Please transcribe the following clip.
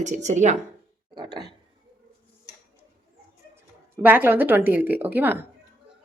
சரியா? காட்டுறேன். பேக்கில் வந்து 20 இருக்குது. ஓகேவா?